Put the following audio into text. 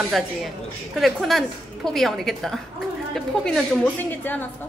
남자지. 그래, 코난 포비 하면 되겠다. 근데 포비는 좀 못생기지 않았어?